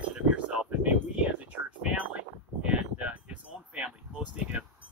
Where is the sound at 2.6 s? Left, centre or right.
Centre.